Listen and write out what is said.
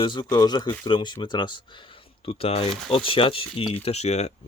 Zwykłe orzechy, które musimy teraz tutaj odsiać i też je